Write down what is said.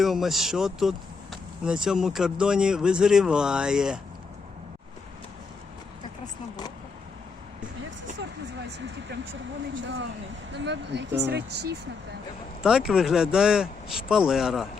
Дивимось, що тут на цьому кордоні визріває. Та краснобока. А як цей сорт називається? Він такий прям червоний-червоний. Ну, якийсь речів, напевно. Так виглядає шпалера.